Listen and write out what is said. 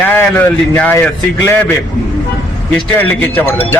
ನ್ಯಾಯಾಲಯದಲ್ಲಿ ನ್ಯಾಯ ಸಿಗಲೇಬೇಕು. ಇಷ್ಟೇ ಹೇಳಲಿಕ್ಕೆ ಇಚ್ಛೆ ಪಡ್ತೇನೆ.